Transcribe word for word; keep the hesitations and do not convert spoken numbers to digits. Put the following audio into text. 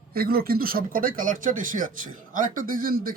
এগুলো কিন্তু সব কটাই কালার চার্ট এসে যাচ্ছে। আর একটা ডিজাইন।